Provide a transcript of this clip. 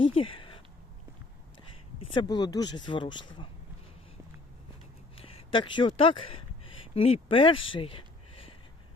І це було дуже зворушливо. Так що так, мій перший.